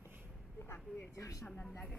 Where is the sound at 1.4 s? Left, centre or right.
Left.